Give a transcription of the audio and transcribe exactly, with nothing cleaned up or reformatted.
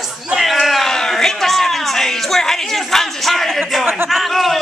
Yeah, hit the seven seas. We're headed to Kansas. How you doing?